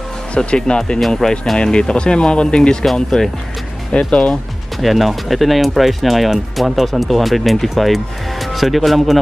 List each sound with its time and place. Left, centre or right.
0.4 s speech: left
2.8 s speech: centre
3.9 s speech: left
4.7 s speech: centre